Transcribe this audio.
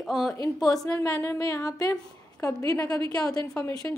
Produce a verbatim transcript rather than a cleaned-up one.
In personal manner में यहाँ पे कभी ना कभी क्या होता है, इन्फॉर्मेशन।